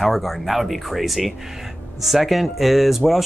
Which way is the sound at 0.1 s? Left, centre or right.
Centre.